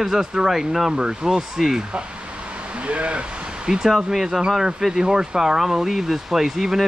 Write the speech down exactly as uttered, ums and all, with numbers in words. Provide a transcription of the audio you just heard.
Gives us the right numbers. We'll see. Yes. If he tells me it's a hundred fifty horsepower, I'm gonna leave this place, even if